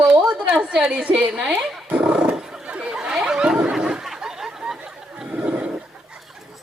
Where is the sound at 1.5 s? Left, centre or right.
Right.